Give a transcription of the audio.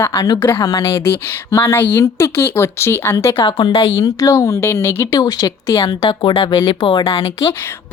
అనుగ్రహం అనేది మన ఇంటికి వచ్చి, అంతేకాకుండా ఇంట్లో ఉండే నెగిటివ్ శక్తి అంతా కూడా వెళ్ళిపోవడానికి.